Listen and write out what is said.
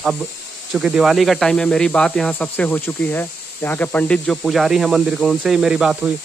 अब चूँकि दिवाली का टाइम है, मेरी बात यहाँ सबसे हो चुकी है, यहाँ के पंडित जो पुजारी हैं मंदिर के, उनसे ही मेरी बात हुई।